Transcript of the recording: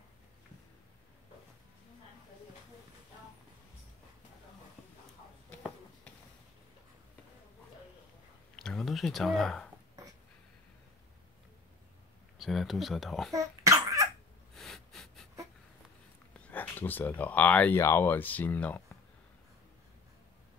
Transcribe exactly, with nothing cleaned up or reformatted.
两个都睡着了。谁在吐舌头？吐舌头！哎呀，好恶心哦！